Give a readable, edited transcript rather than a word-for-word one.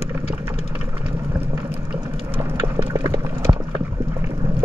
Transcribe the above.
(no speech)